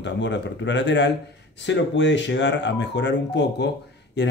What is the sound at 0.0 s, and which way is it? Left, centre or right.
Speech, left.